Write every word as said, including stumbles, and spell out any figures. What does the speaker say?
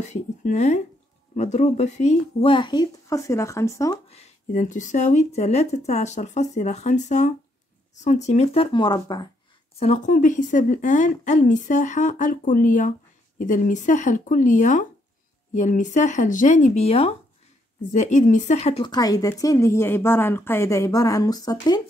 في اثنان مضروبة في واحد فاصلة خمسة، إذا تساوي ثلاثة عشر فاصلة خمسة سنتيمتر مربع. سنقوم بحساب الآن المساحة الكلية. إذا المساحة الكلية هي المساحة الجانبية زائد مساحة القاعدتين اللي هي عبارة عن القاعدة عبارة عن مستطيل.